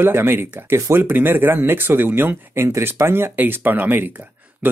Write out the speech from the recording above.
De América, que fue el primer gran nexo de unión entre España e Hispanoamérica.